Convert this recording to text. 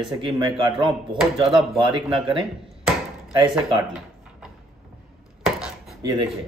जैसे कि मैं काट रहा हूँ, बहुत ज़्यादा बारीक ना करें, ऐसे काट लें। ये देखिए।